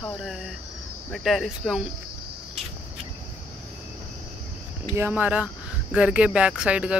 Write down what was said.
हो रहा है, मैं टेरेस पे हूँ। ये हमारा घर के बैक साइड का।